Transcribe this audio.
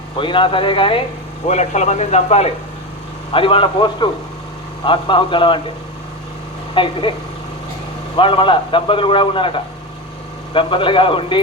పోయినా సరే కానీ ఓ లక్షల మందిని చంపాలి, అది వాళ్ళ పోస్టు ఆత్మాహుతి దళం అంటే. అయితే వాళ్ళు మళ్ళా దంపతులు కూడా ఉన్నారట. దంపతులుగా ఉండి.